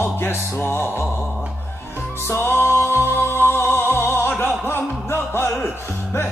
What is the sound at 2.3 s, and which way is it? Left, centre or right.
Music, left.